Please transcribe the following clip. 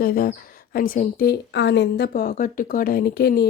కదా అనేసి అంటే ఆ నింద పోగొట్టుకోవడానికే.